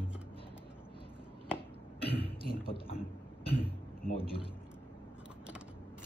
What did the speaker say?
Input module.